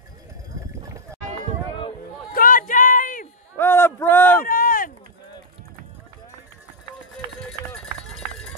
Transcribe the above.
Go on, Dave! Well done, bro! Well done!